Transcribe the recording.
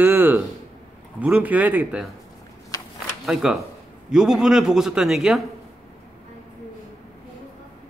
물음표 해야 되겠다. 야. 아니, 그니까 요 부분을 보고 썼다는 얘기야? 아니, 그 보고 썼을.